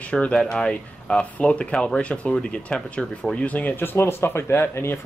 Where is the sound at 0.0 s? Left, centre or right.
Centre.